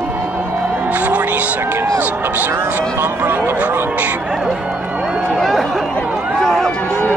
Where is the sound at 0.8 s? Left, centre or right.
Right.